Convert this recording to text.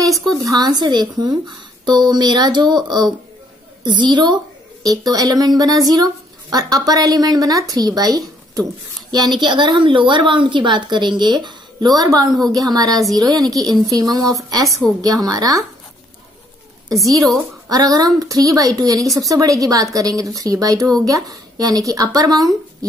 मैं इसको ध्यान से देखूं तो मेरा जो 0, एक तो एलिमेंट बना 0 और अपर एलिमेंट बना 3/2, यानी कि अगर हम लोअर बाउंड की बात करेंगे, लोअर बाउंड हो गया हमारा 0, यानी कि infimum of S हो गया हमारा 0, और अगर हम 3/2 यानी कि सबसे बड़े की बात करेंगे तो 3/2 हो गया, यानी कि अपर बाउंड।